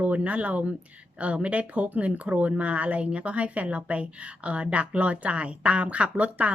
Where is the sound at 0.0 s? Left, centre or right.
Right.